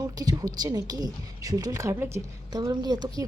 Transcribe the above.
ওর কিছু হচ্ছে নাকি, শরীর টরীর খারাপ লাগছে? তারপর কি এত কি।